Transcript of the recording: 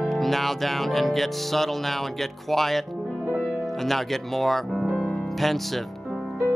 Now down and get subtle now and get quiet, and now get more pensive.